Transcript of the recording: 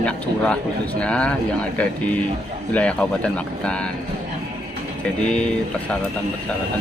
Minyak curah khususnya yang ada di wilayah Kabupaten Magetan. Jadi persyaratan-persyaratan.